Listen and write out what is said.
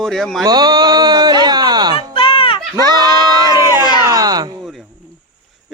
Morya, Morya.